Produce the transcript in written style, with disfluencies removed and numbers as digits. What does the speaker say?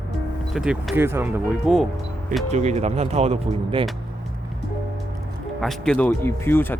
저 뒤에 국회의사당도 보이고 이쪽에 이제 남산타워도 보이는데 아쉽게도 이 view.